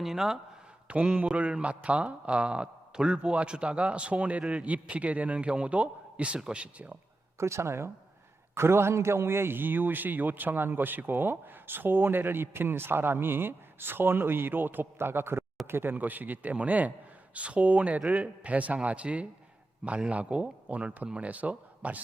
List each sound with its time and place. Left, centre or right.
0.0 s speech: centre
0.9 s a man's voice: right
5.5 s speech: right
7.6 s a man's voice: right
15.6 s speech: right
16.0 s a man's voice: right